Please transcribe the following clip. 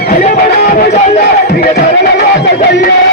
ஐயப்ப நாம சொல்ல, இங்க சரண கோஷம் செய்ய.